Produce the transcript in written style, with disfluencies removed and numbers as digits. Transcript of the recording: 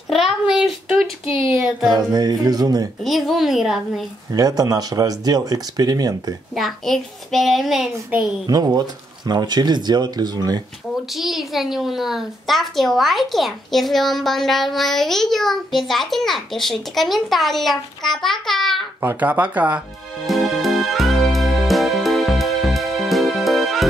Разные штучки это. Разные лизуны. Лизуны разные. Это наш раздел эксперименты. Да, эксперименты. Ну вот, научились делать лизуны. Получились они у нас. Ставьте лайки, если вам понравилось мое видео. Обязательно пишите комментарии. Пока-пока. Пока-пока.